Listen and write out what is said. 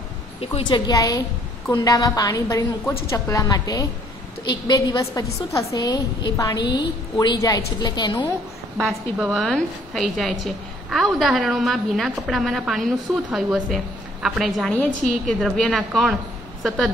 કે કોઈ જગ્યાએ કુંડામાં પાણી ભરીને મૂકો છો ચકલા માટે, તો એક બે દિવસ પછી શું થશે? એ પાણી ઉડી જાય છે, એટલે કે એનું બાષ્પીભવન થઈ જાય છે. આ ઉદાહરણોમાં ભીના કપડામાંના પાણીનું શું થયું હશે? આપણે જાણીએ છીએ કે દ્રવ્યના કણ સતત